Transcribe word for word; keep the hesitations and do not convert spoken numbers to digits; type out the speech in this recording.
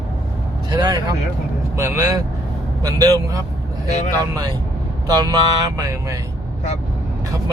ใช้ได้ครับ เหมือนนะเหมือนเดิมครับ เดิมไหม ตอนใหม่ ตอนมาใหม่ ครับ ๆครับ。